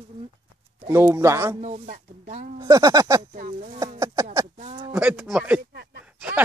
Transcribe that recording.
នោមដាក់ នោមដាក់កណ្ដាលទៅលើចាប់បដោ បែថ្មី។